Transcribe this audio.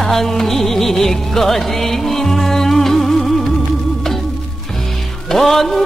땅이 꺼지는.